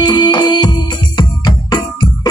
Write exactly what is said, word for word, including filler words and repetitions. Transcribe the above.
(no speech)